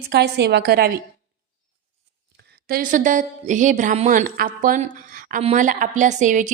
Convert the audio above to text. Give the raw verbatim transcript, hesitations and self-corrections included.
काय सेवा करावी? तरीसुद्धा हे ब्राह्मण, आपण आम्हाला आपल्या सेवेची.